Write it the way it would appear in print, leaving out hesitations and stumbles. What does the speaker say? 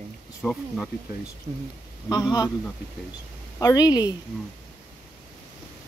Soft, nutty taste. Little, little nutty taste. Oh, really? Mm.